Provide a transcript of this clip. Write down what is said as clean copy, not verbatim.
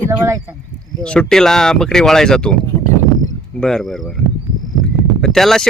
तिला वळायचा ना. सुट्टीला बकरी वळायचा तो. बर बर बर. मग त्याला.